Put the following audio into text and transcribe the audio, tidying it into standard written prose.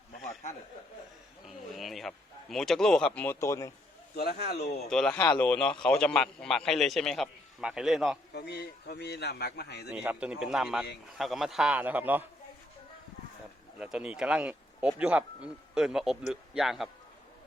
มาหอดพัน นี่ครับหมูจักโลครับหมูตัวหนึ่ง ตัวละ5 โล ตัวละ5 โลเนาะเขาจะหมักให้เลยใช่ไหมครับหมักให้เลยเนาะ เขามีน้ำหมักมาให้ตัว นี่ครับตัวนี้เป็นน้ำหมักเท่ากับมาทานะครับเนาะครับแล้วตัวนี้กำลังอบอยู่ครับเอิญมาอบหรือย่างครับ